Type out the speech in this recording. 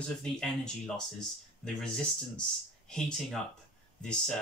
Because of the energy losses, the resistance heating up this